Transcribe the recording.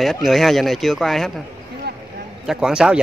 Ít người ha, giờ này chưa có ai hết. Chắc khoảng 6 giờ.